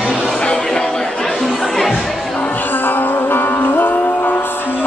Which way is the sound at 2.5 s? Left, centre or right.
Left.